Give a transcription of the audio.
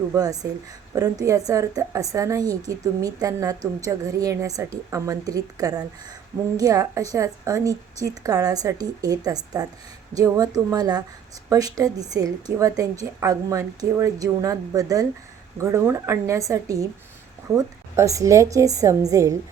शुभ असेल. परंतु याचा अर्थ असा नाही की तुम्ही त्यांना तुमच्या घरी येण्यासाठी आमंत्रित कराल. मुंग्या अशाच अनिश्चित काळासाठी येत असतात. जेव्हा तुम्हाला स्पष्ट दिसेल किंवा त्यांचे आगमन केवळ जीवनात बदल घडवून आणण्यासाठी होत असल्याचे समजेल.